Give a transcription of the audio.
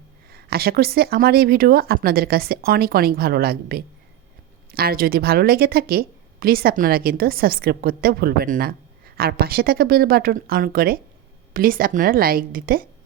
আশা করছি আমার এই ভিডিও আপনাদের কাছে অনেক অনেক ভালো লাগবে। আর যদি ভালো লেগে থাকে প্লিজ আপনারা কিন্তু সাবস্ক্রাইব করতে ভুলবেন না, আর পাশে থাকা bell button on করে প্লিজ আপনারা লাইক দিতে।